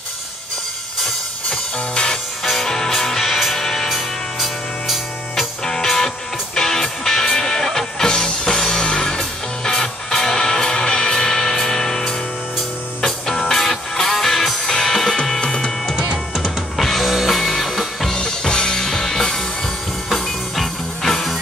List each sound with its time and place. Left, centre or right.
2.6 s music: centre
3.9 s music: centre
5.7 s music: centre
16.7 s music: centre
18.1 s music: centre